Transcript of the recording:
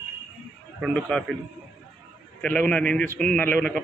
రెండు కాఫీలు. తెల్లగున్న నేను తీసుకున్న, నల్లగున్న కప్.